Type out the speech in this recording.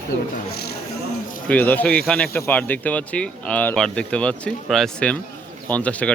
প্রিয় দর্শক, এখানে একটা পাট দেখতে পাচ্ছি আর পাট দেখতে পাচ্ছি, প্রায় সেম 50 টাকা।